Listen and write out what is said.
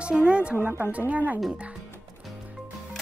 쉬는 장난감 중에 하나입니다.